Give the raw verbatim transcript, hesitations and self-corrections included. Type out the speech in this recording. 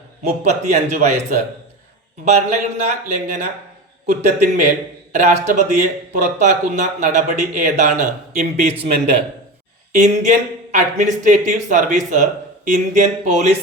മുപ്പത്തിയഞ്ച് വയസ്സ്. ഭരണഘടനാ ലംഘന കുറ്റത്തിന്മേൽ രാഷ്ട്രപതിയെ പുറത്താക്കുന്ന നടപടി ഏതാണ്? Impeachment. Indian Administrative Service, Indian Police.